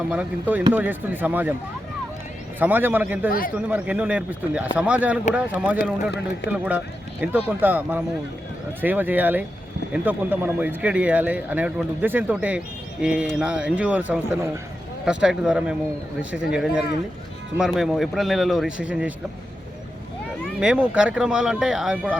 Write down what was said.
మనకు ఎంతో ఎంతో చేస్తుంది సమాజం. సమాజం మనకు ఎంతో చేస్తుంది, మనకు ఎన్నో నేర్పిస్తుంది. ఆ సమాజానికి కూడా, సమాజంలో ఉండేటువంటి వ్యక్తులు కూడా ఎంతో కొంత మనము సేవ చేయాలి, ఎంతో కొంత మనము ఎడ్యుకేట్ చేయాలి అనేటువంటి ఉద్దేశంతో ఈ నా ఎన్జిఓ సంస్థను ట్రస్ట్ యాక్ట్ ద్వారా మేము రిజిస్ట్రేషన్ చేయడం జరిగింది. సుమారు మేము ఏప్రిల్ నెలలో రిజిస్ట్రేషన్ చేసినాం. మేము కార్యక్రమాలు అంటే ఇప్పుడు.